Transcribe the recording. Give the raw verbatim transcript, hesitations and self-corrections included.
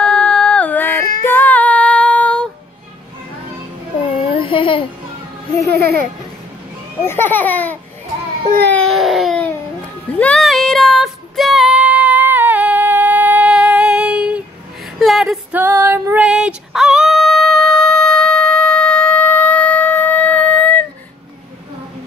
Let it go. Light of day, let the storm rage on.